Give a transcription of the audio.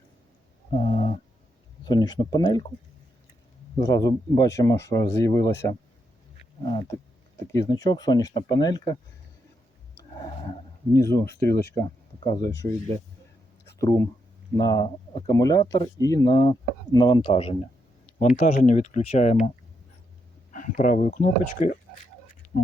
сонячну панельку. Зразу бачимо, що з'явилося такий значок, сонячна панелька. Внизу стрілочка показує, що йде струм на акумулятор і на навантаження. Навантаження відключаємо правою кнопочкою.